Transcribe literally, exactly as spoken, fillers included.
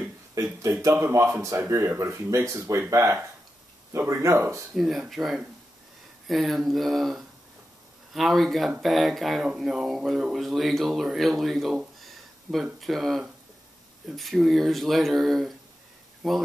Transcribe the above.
They, they dump him off in Siberia, but if he makes his way back, nobody knows. Yeah, that's right. And uh, how he got back, I don't know, whether it was legal or illegal, but uh, a few years later, well,